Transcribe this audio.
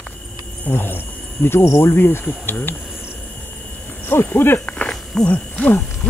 नीचे को होल भी है इसके। वो देख। वो है, वो है।